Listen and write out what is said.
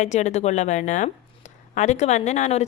வச்சு எடுத்துக்கொள்ள வேணும். அதுக்கு வந்து நான் ஒரு